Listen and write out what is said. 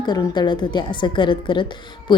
करून तळत होते. असं करत करत.